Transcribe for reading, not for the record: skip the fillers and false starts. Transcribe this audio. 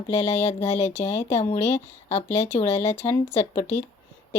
आपल्याला यात घालायचे आहे, त्यामुळे आपल्या चिवड्याला छान चटपटीत.